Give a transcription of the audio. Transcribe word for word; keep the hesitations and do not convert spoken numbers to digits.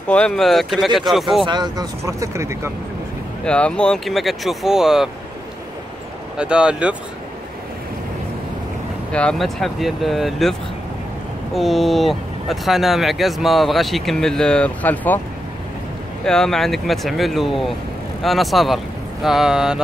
المهم كما كتشوفوا كنصبروا حتى credit card ماشي مشكل. المهم كما كتشوفوا هذا اللوفر، يا متحف ديال اللوفر، و ادخلنا معكاز ما بغاش يكمل الخلفة، يا ما عندك ما تعمل. و أنا صابر أنا.